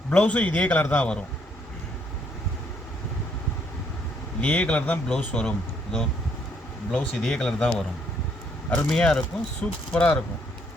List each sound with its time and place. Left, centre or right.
0.1 s speech: centre
4.4 s speech: centre
8.9 s speech: centre